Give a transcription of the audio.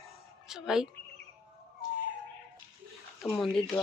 সবাই। তো মন্দির।